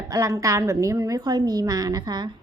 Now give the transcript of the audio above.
อลังการแบบนี้มันไม่ค่อยมีมานะคะ